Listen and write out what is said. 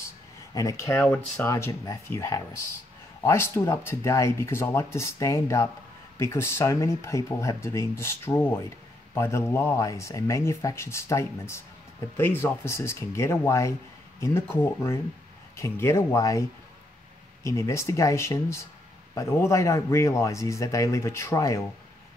And a coward Sergeant Matthew Harris. I stood up today because I like to stand up because so many people have been destroyed by the lies and manufactured statements that these officers can get away in the courtroom, can get away in investigations, but all they don't realise is that they leave a trail.